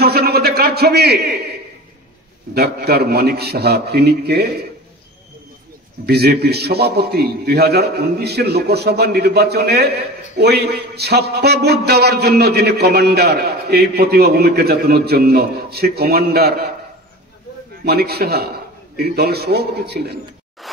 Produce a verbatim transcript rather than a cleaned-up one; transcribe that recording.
শ্মশানের মধ্যে কার ছবি? ডাক্তার মানিক সাহা। তিনি কে? বিজেপির সভাপতি। দুই হাজার উনিশের লোকসভা নির্বাচনে ওই ছাপ্পা ভোট দেওয়ার জন্য যিনি কমান্ডার, এই প্রতিমা ভূমিকা চেতানোর জন্য, সেই কমান্ডার মানিক সাহা, তিনি দলের সভাপতি ছিলেন।